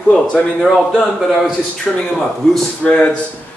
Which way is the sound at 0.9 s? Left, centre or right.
Centre.